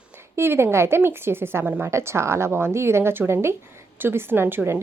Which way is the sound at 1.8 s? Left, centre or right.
Right.